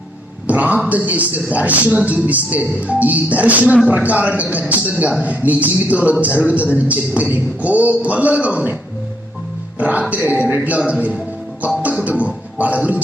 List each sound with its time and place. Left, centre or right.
0.4 s speech: right
9.7 s speech: right
12.0 s a man's voice: right